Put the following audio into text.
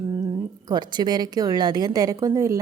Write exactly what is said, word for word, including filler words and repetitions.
കുറച്ച് പേരൊക്കെ ഉള്ളൂ, അധികം തിരക്കൊന്നുമില്ല.